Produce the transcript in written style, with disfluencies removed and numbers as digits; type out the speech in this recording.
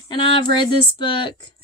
And I've read this book.